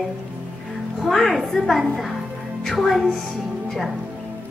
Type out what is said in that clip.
华尔兹般的穿行着。